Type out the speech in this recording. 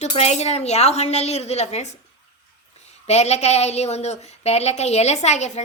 ಪ್ರಯೋಜನ ನಮ್ಗೆ ಯಾವ ಹಣ್ಣಲ್ಲಿ ಇರೋದಿಲ್ಲ ಫ್ರೆಂಡ್ಸ್. ಪೇರ್ಲೆಕಾಯಲ್ಲಿ ಒಂದು ಪೇರ್ಲೆಕಾಯಿ ಎಲೆ ಸಹ ಹಾಗೆ ಫ್ರೆಂಡ್ಸ್.